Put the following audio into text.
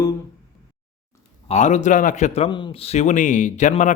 ఆరుద్ర నక్షత్రం శివుని జన్మ.